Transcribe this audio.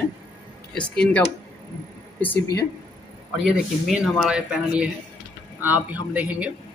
Screen का PCB है। और ये देखिए मेन हमारा ये पैनल ये है, आप हम देखेंगे।